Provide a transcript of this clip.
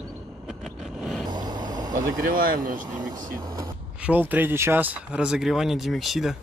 Подогреваем наш димексид. Шел третий час разогревания димексида.